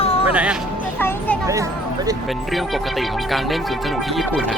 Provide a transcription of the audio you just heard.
ไปไหนอะ เป็นเรื่องปกติของการเล่นสวนสนุกที่ญี่ปุ่นนะ